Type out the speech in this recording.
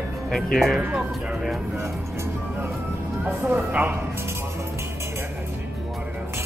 Thank you. Yeah. I sort of felt.